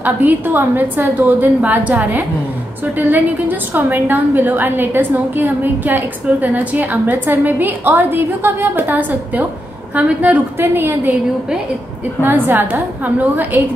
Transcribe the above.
अभी तो अमृतसर 2 दिन बाद जा रहे हैं। So till then you can just comment down below and let us know कि हमें क्या एक्सप्लोर करना चाहिए अमृतसर में भी, और देवियों का भी आप बता सकते हो। हम इतना रुकते नहीं है देवियों पे इतना ज्यादा, हम लोगों का एक